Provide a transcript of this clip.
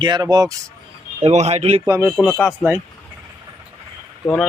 Gear box এবং hydraulic পাম্পের কোনো কাজ নাই। তো ওনারা।